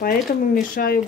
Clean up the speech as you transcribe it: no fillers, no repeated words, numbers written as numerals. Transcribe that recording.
Поэтому мешаю.